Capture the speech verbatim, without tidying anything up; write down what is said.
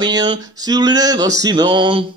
Sur le vacillant.